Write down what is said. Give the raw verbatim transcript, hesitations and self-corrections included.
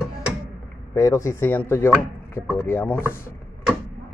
Pero sí siento yo que podríamos.